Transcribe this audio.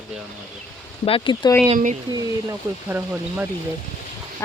બાકી તો અહીંયા મેથીનો કોઈ ફરક નહીં, મરી જાય.